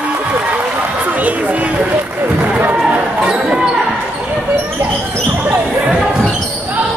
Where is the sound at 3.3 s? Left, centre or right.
Centre.